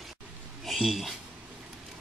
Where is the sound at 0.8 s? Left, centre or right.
Centre.